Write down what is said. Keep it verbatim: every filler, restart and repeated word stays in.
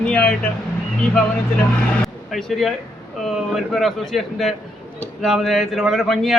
ഭംഗിയായിട്ട് ഈ ഭവനത്തിൽ ഐശ്വര്യ വെൽഫെയർ അസോസിയേഷന്റെ നാമധേയത്തിൽ വളരെ ഭംഗിയായി.